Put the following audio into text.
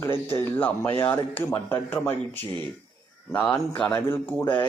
கிடைத்ததில் அம்மையாருக்கு மட்டற்ற மகிழ்ச்சி. நான் கனவில் கூட